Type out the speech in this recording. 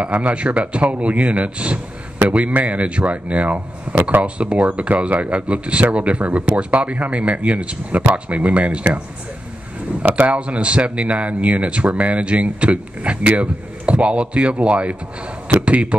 I'm not sure about total units that we manage right now across the board, because I've looked at several different reports. Bobby, how many units approximately we manage now? 1,079 units we're managing to give quality of life to people.